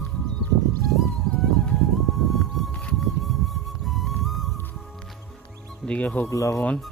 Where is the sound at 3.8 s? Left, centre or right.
Centre.